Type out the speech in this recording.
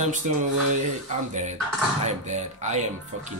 I'm still away. I'm dead. I am dead. I am fucking.